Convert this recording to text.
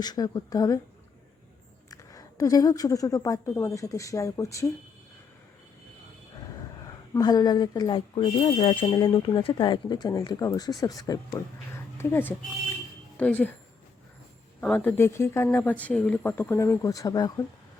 পরিষ্কার করতে হবে। তো যাই হোক, ছোটো ছোটো পার্ট তো তোমাদের সাথে শেয়ার করছি। ভালো লাগলে একটা লাইক করে দিও, আর যারা চ্যানেলে নতুন আছে তারা কিন্তু চ্যানেলটিকে অবশ্যই সাবস্ক্রাইব করো, ঠিক আছে? তো এই যে আমার তো দেখেই কান্না পাচ্ছে, এগুলি কতক্ষণ আমি গোছাবো এখন।